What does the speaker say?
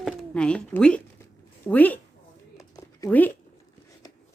ไหนวิ วิ วิ